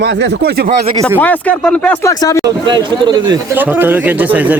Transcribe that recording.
মাছ গেছে কইছে ফয়েজ কিছু। ফয়েজকার তো পেঁচ লাগছে আমি। 17 কেজি। 17 কেজি সাইজের।